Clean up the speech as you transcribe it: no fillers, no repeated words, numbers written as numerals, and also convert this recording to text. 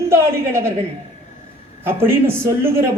விருந்தாளிகள் அவர்கள் அப்படின்னு சொல்லுகிற.